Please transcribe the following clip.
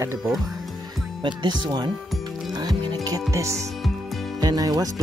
Edible. But this one, I'm gonna get this. And I was